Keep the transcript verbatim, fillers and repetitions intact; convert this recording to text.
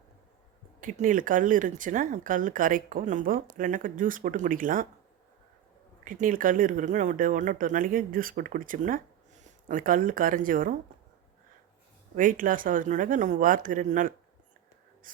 கிட்னியில் கல் இருந்துச்சுன்னா கல் கரைக்கும் நம்ம. இல்லைனாக்கா ஜூஸ் போட்டும் குடிக்கலாம். கிட்னியில் கல் இருக்கிறவங்க நம்ம ஒன் விட்டு ஒரு நாளைக்கு ஜூஸ் போட்டு குடித்தோம்னா அந்த கல் கரைஞ்சி வரும். வெயிட் லாஸ் ஆகுதுனாக்கா நம்ம வாரத்துக்கு ரெண்டு நாள்.